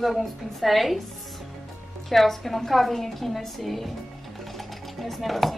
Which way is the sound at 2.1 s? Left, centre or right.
Centre.